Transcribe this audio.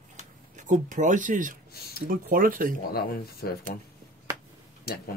Good prices, good quality. What, that one's the first one. Next one.